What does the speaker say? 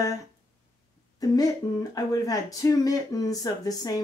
The mitten, I would have had two mittens of the same